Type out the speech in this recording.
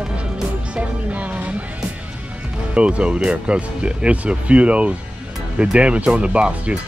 78, 79. Those over there, because it's a few of those. The damage on the box just.